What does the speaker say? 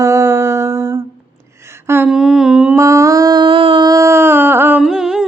అమ్మా.